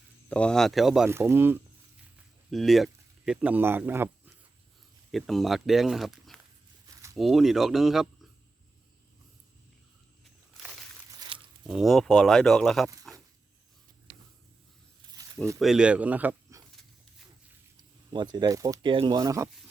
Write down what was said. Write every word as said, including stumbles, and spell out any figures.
แต่ว่าแถวบ้านผม เรียกเห็ดน้ำหมากนะครับ เห็ดน้ำหมากแดงนะครับ โอ้นี่ดอกหนึงครับ โอ้พอหลายดอกแล้วครับ มึงไปเรื่อยกันนะครับ ว่าจะได้พอแกงบ่นะครับ